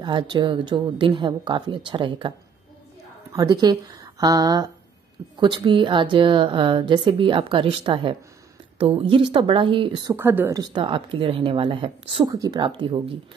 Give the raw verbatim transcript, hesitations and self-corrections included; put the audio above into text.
आज जो दिन है वो काफ़ी अच्छा रहेगा। और देखिए आ, कुछ भी आज आ, जैसे भी आपका रिश्ता है तो ये रिश्ता बड़ा ही सुखद रिश्ता आपके लिए रहने वाला है, सुख की प्राप्ति होगी।